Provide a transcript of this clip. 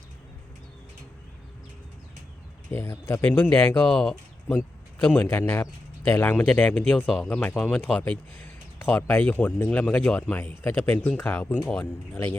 เนี่ยครับแต่เป็นผึ้งแดงก็มันก็เหมือนกันนะครับ แต่รังมันจะแดงเป็นเที่ยวสองก็หมายความว่ามันถอดไปหนนึงแล้วมันก็หยอดใหม่ ก็จะเป็นผึ้งขาวผึ้งอ่อนอะไรเงี้ย